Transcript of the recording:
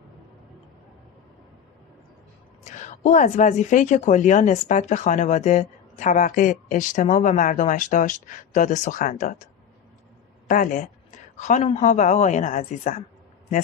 او از وظیفه‌ای که کولیا نسبت به خانواده، طبقه، اجتماع و مردمش داشت داد سخن داد. بله، خانم‌ها و آقایان عزیزم.